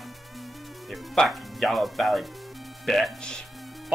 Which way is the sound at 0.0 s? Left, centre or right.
Centre.